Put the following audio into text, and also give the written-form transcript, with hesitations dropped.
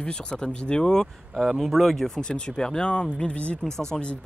Vues sur certaines vidéos, mon blog fonctionne super bien, 1000 visites, 1500 visites.